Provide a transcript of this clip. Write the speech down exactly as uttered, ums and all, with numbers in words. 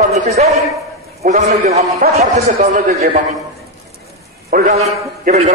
Lusi dong, bojang ning jing hamba percentage jang jing jema. Ode jang gibin.